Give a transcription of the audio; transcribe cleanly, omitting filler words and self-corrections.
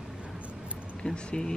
You can see.